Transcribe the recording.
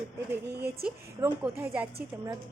ঘুরতে বেরিয়ে গেছি এবং কোথায় যাচ্ছি তোমরা।